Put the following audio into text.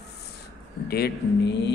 Date ni.